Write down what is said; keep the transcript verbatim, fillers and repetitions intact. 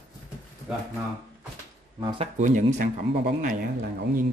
Rồi, màu màu sắc của những sản phẩm bong bóng này là ngẫu nhiên.